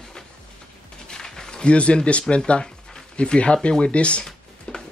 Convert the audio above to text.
Using this printer. If you're happy with this,